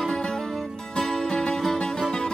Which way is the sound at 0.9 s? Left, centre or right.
Centre.